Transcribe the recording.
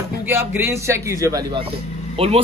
2 के आप grains check कीजिए पहली बात तो ऑलमोस्ट।